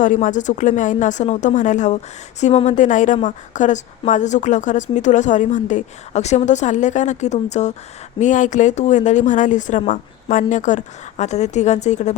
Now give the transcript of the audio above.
Sorry, माझं चुकलं, मी आईंना असं नव्हतं म्हणायला हवं. सीमा म्हणते, नाही रमा, खरंच माझं चुकलं, खरंच मी तुला सॉरी म्हणते. अक्षय म्हणतो, चाललंय काय नक्की तुमचं? मी ऐकलंय तू वेंदळी म्हणालीस रमा, मान्य कर. आता ते तिघांचं इकडे.